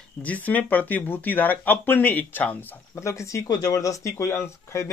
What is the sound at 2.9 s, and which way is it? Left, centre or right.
Speech, left.